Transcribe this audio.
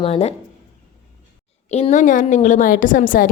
ആണ്. ഇന്ന് ഞാൻ നിങ്ങളുമായിട്ട് സംസാരിക്കുന്നത്.